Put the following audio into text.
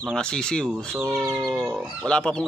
Mga sisiw. So wala pa pong